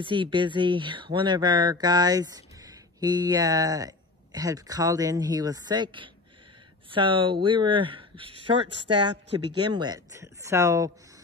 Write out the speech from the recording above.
Busy, busy. One of our guys, he had called in, he was sick. So we were short-staffed to begin with. So